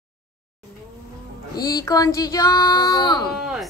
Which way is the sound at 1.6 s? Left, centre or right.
Centre.